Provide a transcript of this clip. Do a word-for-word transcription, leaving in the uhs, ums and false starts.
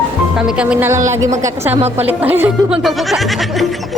Kami-kami na lang lagi magkakasama, palit tayo ng mga mukha.